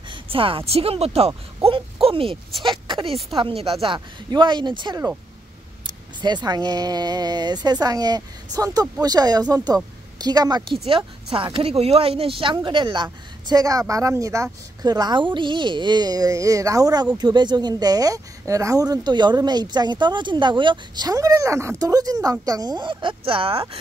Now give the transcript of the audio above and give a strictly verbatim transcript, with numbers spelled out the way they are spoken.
자, 지금부터 꼼꼼히 체크리스트 합니다. 자, 요 아이는 첼로. 세상에 세상에 손톱 보셔요. 손톱 기가 막히지요? 자, 그리고 요 아이는 샹그렐라. 제가 말합니다. 그 라울이, 예, 예, 라울하고 교배종인데 라울은 또 여름에 입장이 떨어진다고요? 샹그렐라는 안 떨어진다니까. 자,